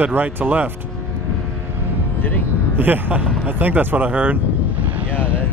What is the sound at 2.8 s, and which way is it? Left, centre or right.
Speech, right.